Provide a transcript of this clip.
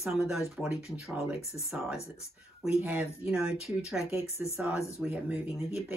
Some of those body control exercises. We have, you know, two-track exercises. We have moving the hip.